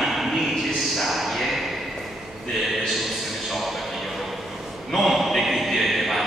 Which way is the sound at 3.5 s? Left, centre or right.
Centre.